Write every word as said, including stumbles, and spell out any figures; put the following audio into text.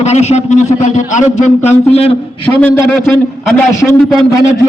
বারাসাত মিউনিসিপ্যালিটির আরেকজন কাউন্সিলর সৌমেন্দা রয়েছেন। আমরা সন্দীপন ব্যানার্জি।